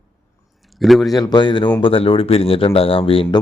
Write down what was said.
ഇതിവർ ചിലപ്പോൾ ഇതിനു മുമ്പ് തല്ലുകൂടി പിരിഞ്ഞിട്ടുണ്ടാകാം. വീണ്ടും.